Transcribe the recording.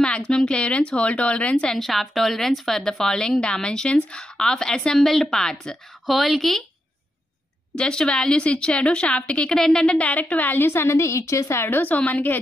Maximum clearance, hole tolerance and shaft tolerance for the following dimensions of assembled parts. హోల్కి just values ఇచ్చాడు, షాఫ్ట్కి ఇక్కడ ఏంటంటే direct values అనేది ఇచ్చేసాడు. So మనకి.